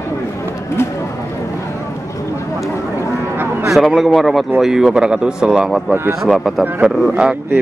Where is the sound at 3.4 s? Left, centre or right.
Right.